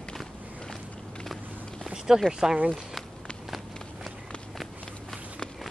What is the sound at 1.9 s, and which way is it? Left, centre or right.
Speech, centre.